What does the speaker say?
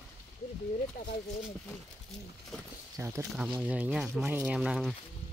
Chào tất cả mọi người nhá. Mấy anh em đang.